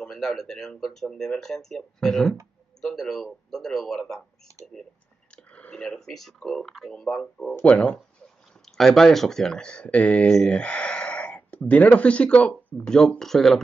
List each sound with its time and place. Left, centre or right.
0.0 s speech: centre
4.5 s speech: right
5.3 s clicking: centre
5.9 s speech: centre
6.9 s speech: centre
8.7 s speech: centre